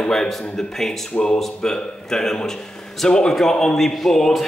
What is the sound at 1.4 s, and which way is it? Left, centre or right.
A man's voice, centre.